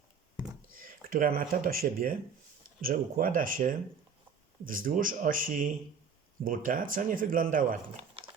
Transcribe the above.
Która ma to do siebie, że układa się wzdłuż osi buta, co nie wygląda ładnie.